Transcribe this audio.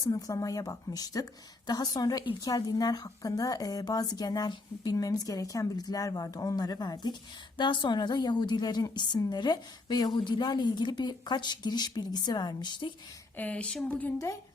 Sınıflamaya bakmıştık. Daha sonra ilkel dinler hakkında bazı genel bilmemiz gereken bilgiler vardı. Onları verdik. Daha sonra da Yahudilerin isimleri ve Yahudilerle ilgili birkaç giriş bilgisi vermiştik. Şimdi bugün de